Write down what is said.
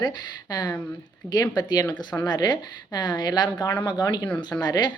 Game பற்றி எனக்கு சொன்னார். எல்லோரும் கவனமாக கவனிக்கணும்னு சொன்னார்.